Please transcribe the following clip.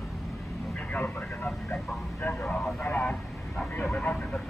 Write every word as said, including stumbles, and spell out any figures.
Mungkin kalau berkaitan tingkat pengungsian ya nggak masalah, tapi ya memang.